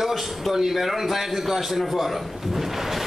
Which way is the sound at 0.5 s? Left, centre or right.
Centre.